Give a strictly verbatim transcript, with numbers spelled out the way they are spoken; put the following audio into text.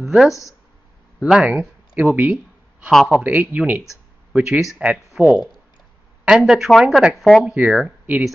This length, it will be half of the eight units, which is at four. And the triangle that formed here, it is